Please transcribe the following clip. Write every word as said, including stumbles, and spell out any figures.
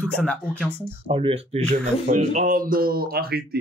Surtout que ça n'a aucun sens. Oh, le R P jeune incroyable. Oh non, arrêtez.